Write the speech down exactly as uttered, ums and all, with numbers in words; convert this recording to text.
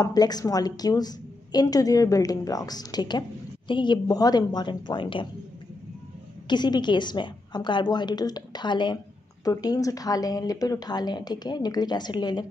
Complex molecules into their building blocks. ठीक है, देखिए ये बहुत इंपॉर्टेंट पॉइंट है। किसी भी केस में हम कार्बोहाइड्रेट उठा लें, प्रोटीन्स उठा लें, लिपिड उठा लें, ठीक है, न्यूक्लिक एसिड ले लें।